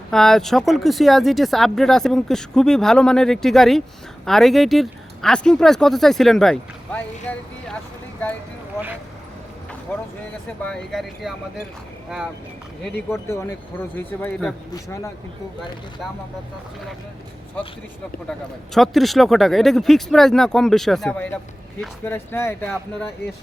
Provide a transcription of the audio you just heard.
সকল কিছু as it is update আছে এবং খুবই ভালো মানের একটি গাড়ি। আর এই গাড়িটির আস্কিং প্রাইস কত চাইছিলেন ভাই? ভাই, এই গাড়িটি আসলে গাড়িটির অনেক খরচ হয়ে গেছে বা এই গাড়িটি আমাদের রেডি করতে অনেক খরচ হয়েছে ভাই, এটা বিষয় না, কিন্তু গাড়িটির দাম আমরা চাচ্ছি হলো আপনার 36 লক্ষ টাকা ভাই। 36 লক্ষ টাকা। এটা কি ফিক্সড প্রাইস না কম বেশি আছে? না ভাই, এটা ফিক্সড প্রাইস না, এটা আপনারা।